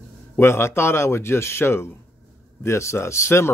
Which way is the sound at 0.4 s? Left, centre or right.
Left.